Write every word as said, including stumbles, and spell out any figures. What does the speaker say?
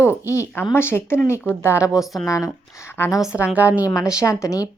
ఈ అమ్మ శక్తిని నీకు దారబోస్తున్నాను. అనవసరంగా నీ మనశ్శాంతిని.